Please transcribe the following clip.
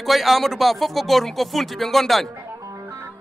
Koye Amadou Ba fof ko gotum, ko funti ɓe gondani.